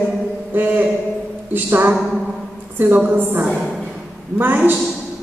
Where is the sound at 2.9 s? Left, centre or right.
Right.